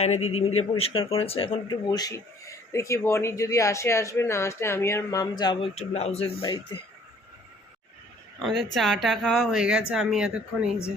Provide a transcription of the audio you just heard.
দিদি মিলে পরিষ্কার করেছে। এখন একটু বসি, দেখি বনি যদি আসে আসবে, না আসলে আমি আর মাম যাবো একটু ব্লাউজের বাড়িতে। আমাদের চা টা খাওয়া হয়ে গেছে। আমি এতক্ষণ এই যে।